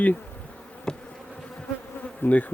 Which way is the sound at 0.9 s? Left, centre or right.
Centre.